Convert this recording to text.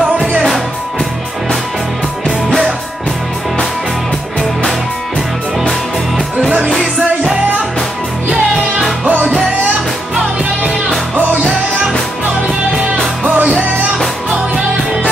On again. Yeah. Let me say yeah. Yeah. Oh yeah. Oh yeah. Oh yeah. Oh yeah. Oh yeah. Oh yeah.